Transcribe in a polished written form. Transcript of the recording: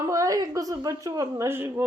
A jak go zobaczyłam na żywo,